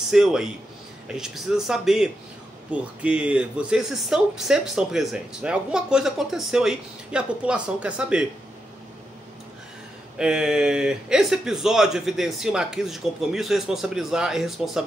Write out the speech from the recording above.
Aí? A gente precisa saber, porque vocês sempre estão presentes, né? Alguma coisa aconteceu aí e a população quer saber. Esse episódio evidencia uma crise de compromisso e responsabilidade.